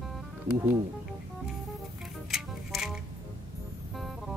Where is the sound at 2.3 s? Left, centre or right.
Centre.